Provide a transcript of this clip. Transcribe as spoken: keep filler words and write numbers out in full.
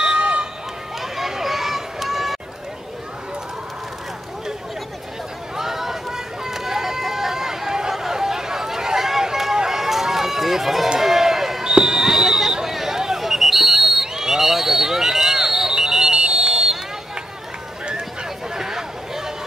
Qué fácil. Ah, va, que sí.